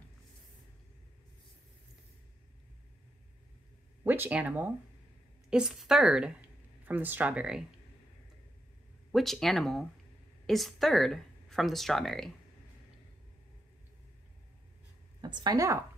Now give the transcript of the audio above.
Which animal is third from the strawberry? Which animal is third from the strawberry? Let's find out.